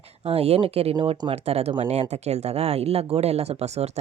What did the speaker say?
ಏನಕ್ಕೆ ರಿನೋವೇಟ್ ಮಾಡ್ತಾ ಇರೋದು ಮನೆ ಅಂತ ಕೇಳಿದಾಗ, ಇಲ್ಲ ಗೋಡೆ ಎಲ್ಲ ಸ್ವಲ್ಪ ಸೋರ್ತಾ.